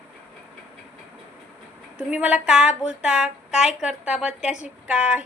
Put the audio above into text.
तुम्ही मला का बोलता, काय करता, मला त्याशी काही.